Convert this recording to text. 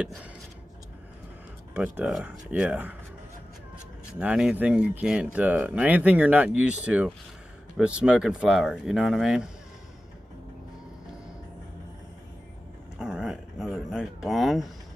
But yeah, not anything you can't, not anything you're not used to with smoking flower, you know what I mean? All right, another nice bong.